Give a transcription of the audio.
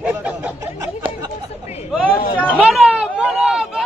बोलो।